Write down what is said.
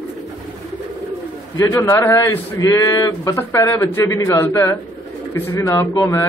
ये जो नर है ये बतख पैरे बच्चे भी निकालता है। किसी दिन आपको मैं